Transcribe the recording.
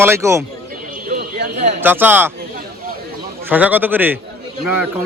আলাইকুম চাচা, শশা কত করে? না।